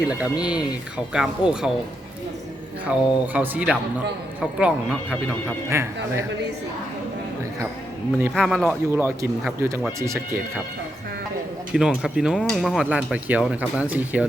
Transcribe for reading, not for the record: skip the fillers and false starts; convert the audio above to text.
แล้วก็มีข้าวกามโอ้ข้าวสีดำเนาะข้าวกล้องเนาะครับพี่น้องครับอะไร นะครับมันนี้พามาเลาะอยู่เลาะกินครับอยู่จังหวัดศรีสะเกษครับ พี่น้องครับพี่น้องมาฮอดร้านปลาเขียวนะครับร้านสีเขียว